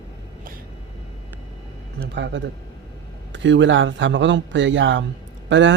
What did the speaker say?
พระก็จะ คือเวลาทำเราก็ต้องพยายามไปนะ